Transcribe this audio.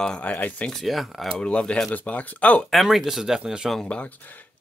I think, yeah, I would love to have this box. Oh, Emery, this is definitely a strong box.